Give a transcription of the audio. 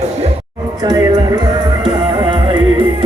ใจละลาย